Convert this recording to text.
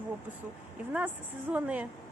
Живопису. І в нас сезони.